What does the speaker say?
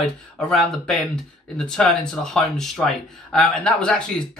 Around the bend in the turn into the home straight. And that was actually his